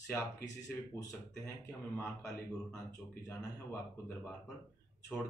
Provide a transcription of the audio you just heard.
से आप किसी से भी पूछ सकते हैं कि हमें माँ काली गोरखनाथ चौकी जाना है, वो आपको दरबार पर छोड़।